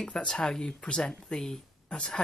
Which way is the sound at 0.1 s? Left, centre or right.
Left.